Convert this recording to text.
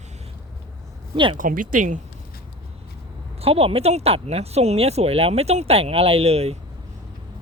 เนี่ยของพี่ติง เขาบอกไม่ต้องตัดนะ ทรงเนี้ยสวยแล้วไม่ต้องแต่งอะไรเลย